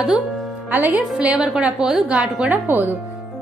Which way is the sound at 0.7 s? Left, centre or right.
Right.